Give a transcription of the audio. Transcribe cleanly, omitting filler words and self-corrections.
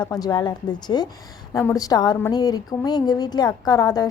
கொஞ்சம் வேலை இருந்துச்சு. நான் முடிச்சுட்டு 6 மணி வரைக்குமே எங்கள் வீட்லேயே அக்கா ராதா.